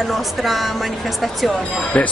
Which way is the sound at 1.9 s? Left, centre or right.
Centre.